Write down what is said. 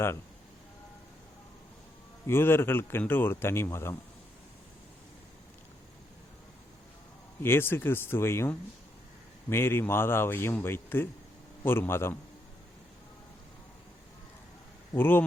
யூதர்களுக்கென்று ஒரு தனி மதம். இயேசு கிறிஸ்துவையும் மேரி மாதாவையும் வைத்து ஒரு மதம். உருவ.